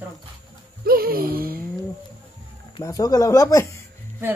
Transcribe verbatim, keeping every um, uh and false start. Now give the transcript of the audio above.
Mm. Maso ka la pues.